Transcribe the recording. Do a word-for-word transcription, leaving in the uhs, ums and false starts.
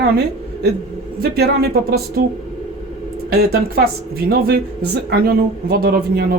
Wypieramy po prostu ten kwas winowy z anionu wodorowinianowego.